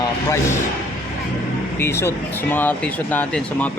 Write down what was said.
Price. T-shirt, sa mga t-shirt natin, sa mga